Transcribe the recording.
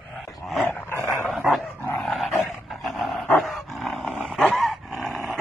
(no speech)